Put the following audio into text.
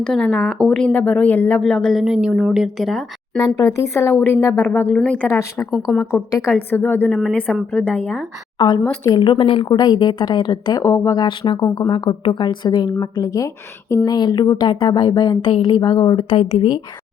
ನಾನು ಆ ಊರಿಂದ ಬರೋ ಎಲ್ಲ ವ್ಲಾಗಲ್ಲೂ ನೀವು ನೋಡಿರ್ತೀರ. ನಾನು ಪ್ರತಿ ಸಲ ಊರಿಂದ ಬರುವಾಗ್ಲೂ ಈ ಥರ ಅರ್ಶಿನ ಕುಂಕುಮ ಕೊಟ್ಟೆ ಕಳಿಸೋದು, ಅದು ನಮ್ಮನೆ ಸಂಪ್ರದಾಯ. ಆಲ್ಮೋಸ್ಟ್ ಎಲ್ಲರ ಮನೇಲಿ ಕೂಡ ಇದೇ ಥರ ಇರುತ್ತೆ, ಹೋಗುವಾಗ ಅರ್ಶಿನ ಕುಂಕುಮ ಕೊಟ್ಟು ಕಳಿಸೋದು ಹೆಣ್ಮಕ್ಳಿಗೆ. ಇನ್ನು ಎಲ್ರಿಗೂ ಟಾಟಾ ಬಾಯ್ ಬಾಯ್ ಅಂತ ಹೇಳಿ ಇವಾಗ ಹೊರಡ್ತಾ ಇದ್ದೀವಿ.